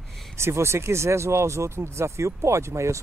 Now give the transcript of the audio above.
Se você quiser zoar os outros no desafio, pode, mas eu sou